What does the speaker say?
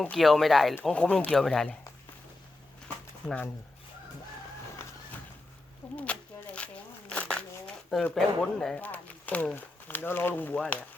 เกี่ยวไม่ได้ ของผมยังเกี่ยวไม่ได้เลย นานอยู่ ทุกมื้อเกี่ยวได้แปลงมันแหละ เออ แปลงบนแหละ บ้าน เออ เดี๋ยวรอลุงบัวแหละ